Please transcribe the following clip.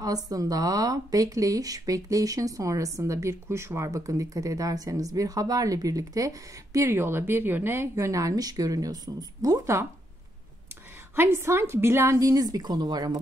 Aslında bekleyiş, bekleyişin sonrasında bir kuş var. Bakın dikkat ederseniz bir haberle birlikte bir yola, bir yöne yönelmiş görünüyorsunuz. Burada hani sanki bilendiğiniz bir konu var ama.